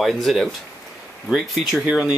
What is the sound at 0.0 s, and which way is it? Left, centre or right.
Speech, centre.